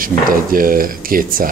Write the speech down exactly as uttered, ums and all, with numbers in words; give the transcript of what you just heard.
Mintegy kétszáz.